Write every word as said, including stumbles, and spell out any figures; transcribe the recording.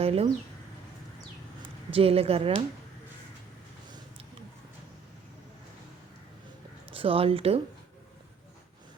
జీలకర్ర, సాల్ట్.